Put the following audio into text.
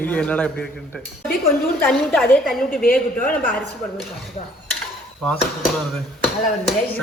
இது என்னடா இப்படி இருக்குன்ட்டு. அப்படியே கொஞ்சோண்டு தண்ணி விட்டு, அதே தண்ணி விட்டு வேகட்டும். நம்ம அரிசி போடும்போது பார்த்துக்கலாம். வாசம் சூப்பராக வருது. நல்லா வருது.